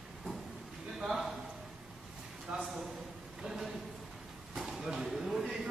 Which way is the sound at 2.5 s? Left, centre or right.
Right.